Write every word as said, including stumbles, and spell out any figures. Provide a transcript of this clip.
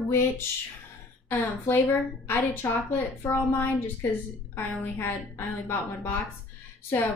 Which um, flavor. I did chocolate for all mine just because I only had, I only bought one box. So.